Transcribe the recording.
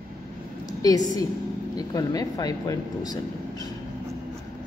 AC equal में 5.2 centimetre.